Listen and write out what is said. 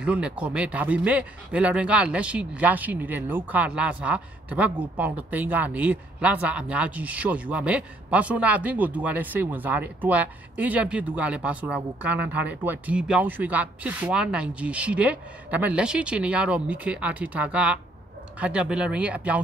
လွတ်နဲ့ခေါ်မယ်။ဒါပေမဲ့ဘယ်လာရင်ကလက်ရှိရရှိနေတဲ့လုပ်ခလစာတပတ်ကိုပေါင်1သိန်းကနေလစာအများကြီးလျှော့ယူရမယ်။ဘာစီလိုနာအသင်းကိုသူကလည်းစိတ်ဝင်စားတဲ့အတွက်အေဂျင့်ဖြစ်သူကလည်းဘာစီလိုနာကိုကမ်းလှမ်းထားတဲ့အတွက်ဒီပြောင်းရွှေ့ကဖြစ်သွားနိုင်ခြေရှိတယ်။ဒါပေမဲ့လက်ရှိချိန်နေရတော့မီကေအာတီတာကဟက်တာဘယ်လာရင်ရဲ့အပြောင်း